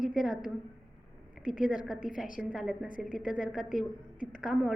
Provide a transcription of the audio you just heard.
जिथे राहतो तिथे जर का ती फॅशन चालत नसेल, तिथं जर का ते तितका.